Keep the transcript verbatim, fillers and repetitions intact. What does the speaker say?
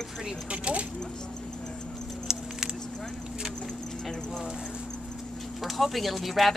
Pretty purple. And we'll, we're hoping it'll be rabbit.